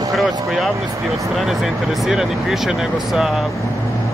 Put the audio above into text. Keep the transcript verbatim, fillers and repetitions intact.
U hrvatskoj javnosti od strane zainteresiranih više nego sa